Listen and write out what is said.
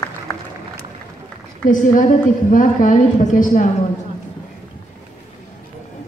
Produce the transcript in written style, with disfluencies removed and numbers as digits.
לשירת התקווה הקהל מתבקש לעמוד.